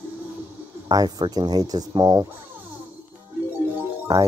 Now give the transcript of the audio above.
I freaking hate this mall. I